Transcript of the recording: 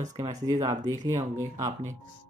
उसके मैसेजेस आप देख लिए होंगे आपने।